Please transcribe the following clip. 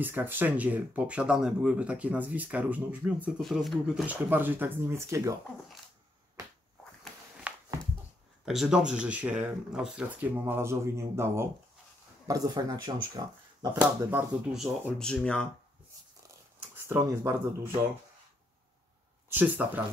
Nazwiskach wszędzie poobsiadane byłyby takie nazwiska różno brzmiące, to teraz byłyby troszkę bardziej tak z niemieckiego. Także dobrze, że się austriackiemu malarzowi nie udało. Bardzo fajna książka. Naprawdę bardzo dużo, olbrzymia. Stron jest bardzo dużo. 300 prawie.